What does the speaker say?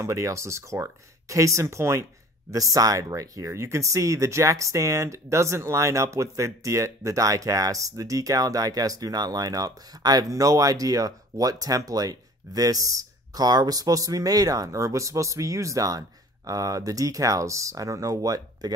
Somebody else's court. Case in point, the side right here. You can see the jackstand doesn't line up with the diecast. The decal and diecast do not line up. I have no idea what template this car was supposed to be made on or was supposed to be used on. The decals, I don't know what the